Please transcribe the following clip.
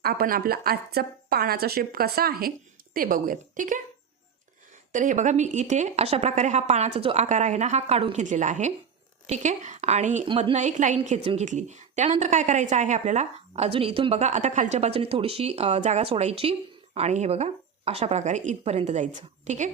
आपण आपला आजचा पानाचा शेप कसा आहे ते बघूयात. ठीक आहे, तर हे बघा, मी इथे अशा प्रकारे हा पानाचा जो आकार आहे ना हा काढून घेतलेला आहे. ठीक आहे, आणि मधनं एक लाईन खेचून घेतली. त्यानंतर काय करायचं आहे आपल्याला, अजून इथून बघा आता खालच्या बाजूने थोडीशी जागा सोडायची आणि हे बघा अशा प्रकारे इथपर्यंत जायचं. ठीक आहे.